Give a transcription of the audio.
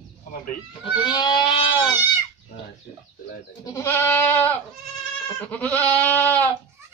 Ama brei.